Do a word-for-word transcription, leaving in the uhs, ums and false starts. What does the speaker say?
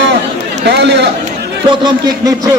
দলীয় প্রথম কিক নিচ্ছে।